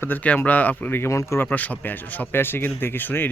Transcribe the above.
আপনাদেরকে আমরা রিকমেন্ড করবো আপনার শপে আসেন, শপে এসে কিন্তু দেখে শুনে।